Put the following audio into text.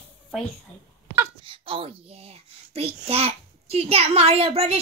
Face. Oh yeah, beat that. Beat that, Mario Brothers.